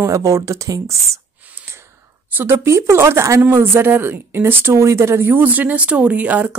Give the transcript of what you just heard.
About the things. So the people or the animals that are in a story, that are used in a story, are